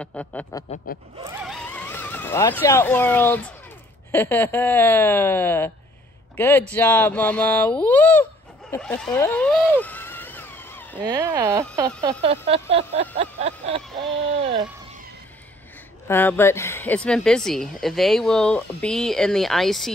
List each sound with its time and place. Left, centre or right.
0.0 s speech: centre
0.9 s speech: left
1.2 s a man's voice: centre
8.7 s a sound: centre
11.0 s speech: centre
12.0 s a sound: centre
16.1 s speech: centre